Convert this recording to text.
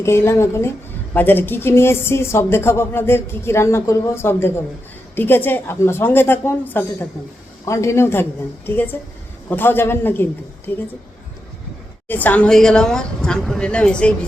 এলাম এখনই। বাজারে কি কি নিয়ে এসেছি সব দেখাবো আপনাদের, কি কি রান্না করব সব দেখাবো, ঠিক আছে? আপনার সঙ্গে থাকুন, সাথে থাকুন, কন্টিনিউ থাকবেন, ঠিক আছে? কোথাও যাবেন না কিন্তু, ঠিক আছে? চান হয়ে গেল আমার, চান করে এলাম, এসেই।